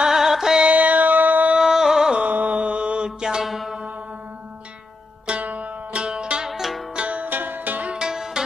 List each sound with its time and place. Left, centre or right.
0.0 s music: centre
0.7 s music: right
1.6 s music: centre
2.2 s mantra: right; by 3.4 s centre
3.4 s music: centre
5.4 s zither: right
5.9 s music: right
6.5 s music: centre
7.0 s music: right
7.2 s music: right
7.9 s music: centre